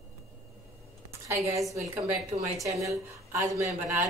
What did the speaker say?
Hi guys, welcome back to my channel. आज मैं बना